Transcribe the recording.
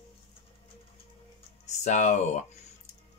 So,